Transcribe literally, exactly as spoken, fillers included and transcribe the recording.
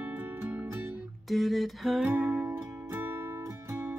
Did it hurt?